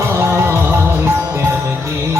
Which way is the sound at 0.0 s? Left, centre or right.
Right.